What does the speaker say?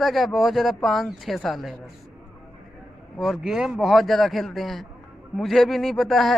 क्या, बहुत ज़्यादा 5-6 साल है बस। और गेम बहुत ज़्यादा खेलते हैं। मुझे भी नहीं पता है।